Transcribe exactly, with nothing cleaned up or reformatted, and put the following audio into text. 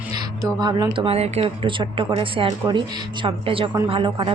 তো ভাবলাম তোমাদেরকে একটু ছোট্ট করে শেয়ার করি, সবটা যখন ভালো খারাপ।